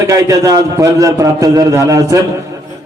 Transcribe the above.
काही त्याचा आज फल जर प्राप्त जर झाला असेल.